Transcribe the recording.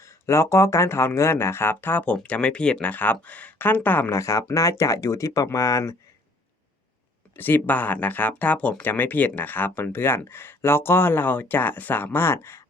แล้วก็การถอนเงินนะครับ ถ้าผมจะไม่ผิดนะครับ ขั้นต่ำนะครับน่าจะอยู่ที่ประมาณ 10 บาทนะครับ ถ้าผมจะไม่ผิดนะครับเพื่อนๆแล้วก็เราจะสามารถ